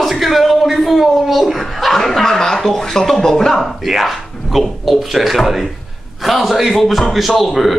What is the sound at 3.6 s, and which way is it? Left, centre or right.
A woman's voice, centre.